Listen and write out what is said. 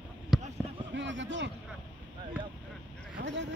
Готов?